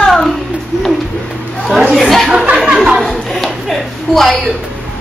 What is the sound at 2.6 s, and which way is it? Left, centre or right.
Speech, centre.